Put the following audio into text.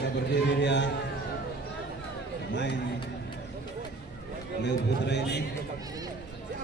Berdiri dia pemain Leo Putra ini.